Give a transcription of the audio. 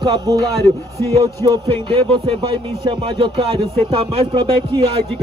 Vocabulário, se eu te ofender, você vai me chamar de otário. Cê tá mais pra backyard.